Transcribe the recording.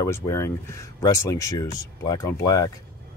I was wearing wrestling shoes, black on black.